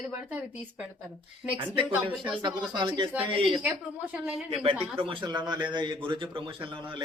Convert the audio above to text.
పడితే అవి తీసి పెడతారు. నెక్స్ట్ అంతే, కొన్ని విషయాలు డబ్బుల కోసం ఆలోచిస్తే ఏ ప్రమోషన్ ఏ బెట్టింగ్ ప్రమోషన్ లోనో లేదా ఏ గురుజీ ప్రమోషన్ లోనో.